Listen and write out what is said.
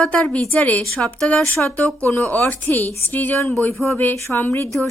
তার বিচারে সপ্তদশ শতক কোনো অর্থেই সৃজন বৈভবে সমৃদ্ধ।